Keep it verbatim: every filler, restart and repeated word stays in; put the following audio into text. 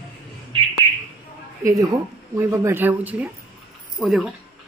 ये देखो वहीं पर बैठा है वो चिड़िया, वो देखो।